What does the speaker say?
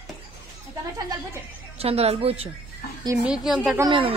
Estamos echando al buche. Echándole al buche. ¿Y Miki dónde está comiendo?